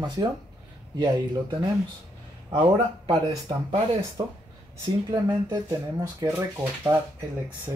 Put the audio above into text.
Y ahí lo tenemos. Ahora, para estampar esto, simplemente tenemos que recortar el exceso.